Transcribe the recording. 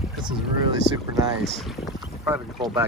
This is really super nice. Probably can pull back.